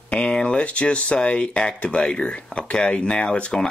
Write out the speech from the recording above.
And let's just say activator. Okay, now it's going to